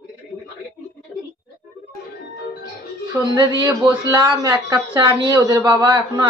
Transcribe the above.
সন্ধে দিয়ে বসলাম এক কাপ চা নিয়ে, ওদের বাবা এখনো।